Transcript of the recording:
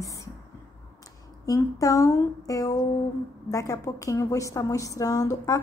Então, eu daqui a pouquinho vou estar mostrando a